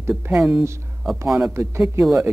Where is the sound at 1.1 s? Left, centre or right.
Right.